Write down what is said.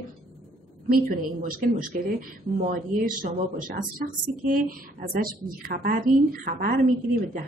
می‌تونه این مشکل مشکل مالی شما باشه. از شخصی که ازش بیخبرین خبر می‌گیرین و.